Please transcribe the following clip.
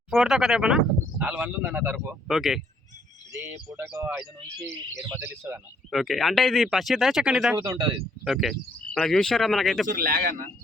Fourth ఒక చెప్పనా? నాలుగు వందలు ఉందన్న తరపు. ఓకే. ఇది పూటకు 5 నుంచి 7 మధ్యలో ఇస్తుంది అన్న. ఓకే, అంటే ఇది ఫస్ట్ ఈత, సెకండ్ ఈత? ఉంటుంది. ఓకే, మనకి చూసారా మనకైతే. లాగ్ అన్న.